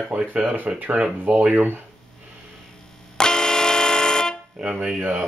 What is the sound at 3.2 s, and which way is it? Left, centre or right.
Vehicle horn, centre.